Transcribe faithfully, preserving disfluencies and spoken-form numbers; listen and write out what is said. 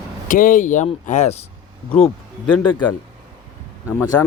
KMS group Dindigul. நம்ம channel.